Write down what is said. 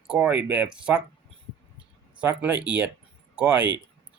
ก้อยแบบฟัก ฟักละเอียดก้อย